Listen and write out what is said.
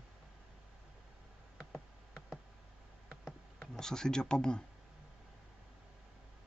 Bon, ça c'est déjà pas bon.